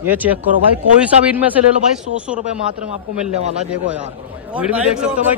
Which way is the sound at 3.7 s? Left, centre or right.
Centre.